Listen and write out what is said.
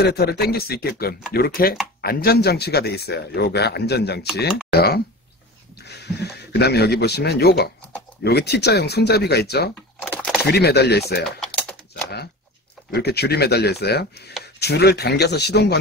액셀레터를 당길 수 있게끔 이렇게 안전장치가 돼 있어요. 요거 안전장치. 그 다음에 여기 보시면 요거, 여기 T자형 손잡이가 있죠. 줄이 매달려 있어요. 자, 이렇게 줄이 매달려 있어요. 줄을 당겨서 시동.